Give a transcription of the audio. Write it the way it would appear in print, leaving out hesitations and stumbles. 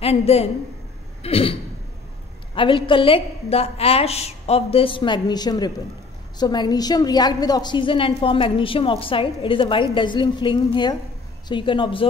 And then I will collect the ash of this magnesium ribbon. So magnesium react with oxygen and form magnesium oxide. It is a white dazzling flame here. So you can observe.